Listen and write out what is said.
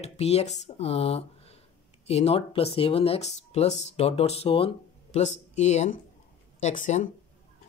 Px a naught plus a1x plus dot dot so on plus an xn.